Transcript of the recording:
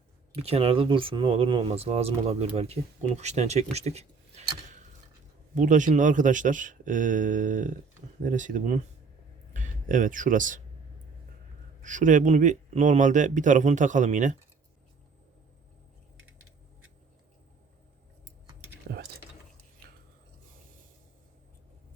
Bir kenarda dursun, ne olur ne olmaz. Lazım olabilir belki. Bunu fişten çekmiştik. Burada şimdi arkadaşlar neresiydi bunun? Evet, şurası. Şuraya bunu bir normalde bir tarafını takalım yine. Evet.